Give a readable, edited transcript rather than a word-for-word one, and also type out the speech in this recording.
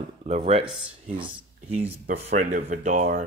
Larette's, he's befriended Vidar.